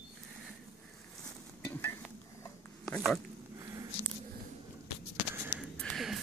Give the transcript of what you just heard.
Det er godt.